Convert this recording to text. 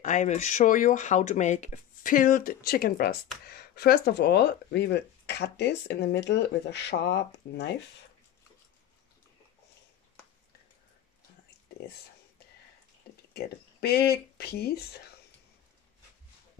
I will show you how to make filled chicken breast. First of all, we will cut this in the middle with a sharp knife. Like this. Get a big piece.